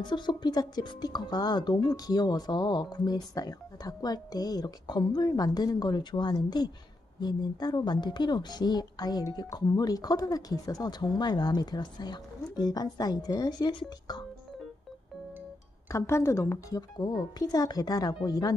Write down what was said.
숲속 피자집 스티커가 너무 귀여워서 구매했어요. 다꾸할 때 이렇게 건물 만드는 거를 좋아하는데 얘는 따로 만들 필요 없이 아예 이렇게 건물이 커다랗게 있어서 정말 마음에 들었어요. 일반 사이즈 실 스티커. 간판도 너무 귀엽고 피자 배달하고 일하는